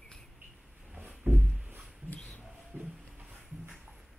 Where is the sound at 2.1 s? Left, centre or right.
Left.